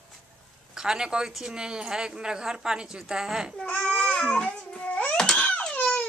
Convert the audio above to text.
खाने को इतनी नहीं है, मेरा घर पानी चूता है।